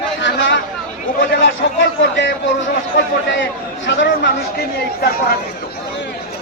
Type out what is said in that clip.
থানা, উপজেলা সকল পর্যায়ে, পৌরসভা সকল পর্যায়ে সাধারণ মানুষকে নিয়ে ইফতার করার জন্য।